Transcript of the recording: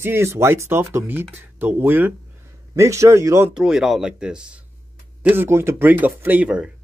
See this white stuff, the meat, the oil? Make sure you don't throw it out like this. This is going to bring the flavor.